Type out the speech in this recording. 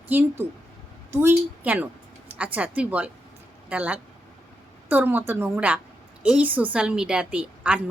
কিন্তু তুই কেন? আচ্ছা তুই বল দালাল, তোর মতো নোংরা এই সোশ্যাল মিডিয়াতে আর।